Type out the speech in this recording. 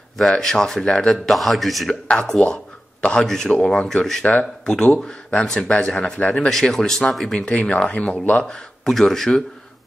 Və şafilərdə daha güclü, əqva, daha güclü olan görüşdə budur və həmçinin bəzi hənəfilərin və Şeyxülislam İbn Teymiyyə rahimehullah bu görüşü.